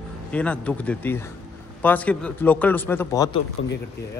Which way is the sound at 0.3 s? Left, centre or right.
Centre.